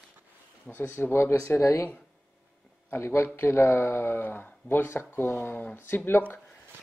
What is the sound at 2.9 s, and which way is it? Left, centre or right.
Speech, left.